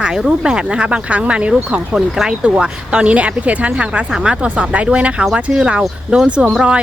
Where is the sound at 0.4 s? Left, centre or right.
Centre.